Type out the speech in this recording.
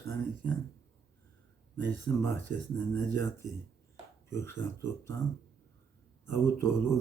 Başkanı iken meclisin bahçesinde Necati Köksal Toptan, Davutoğlu.